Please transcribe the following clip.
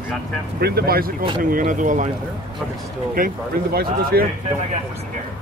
Bring the bicycles and we're gonna do a line. Okay. Bring the bicycles here.